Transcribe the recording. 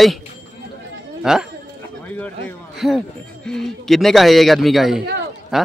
हाँ? कितने का है एक आदमी का ये? हाँ?